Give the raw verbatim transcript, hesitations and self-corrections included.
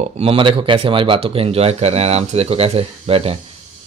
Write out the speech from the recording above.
मम्मा देखो कैसे हमारी बातों को एंजॉय कर रहे हैं, आराम से देखो कैसे बैठे हैं।